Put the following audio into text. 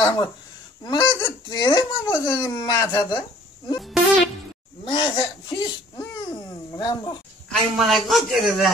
राम्रो। मलाई त धेरै मनपर्छ नि माछा त। माछा फिस राम्रो। आई मलाई कति।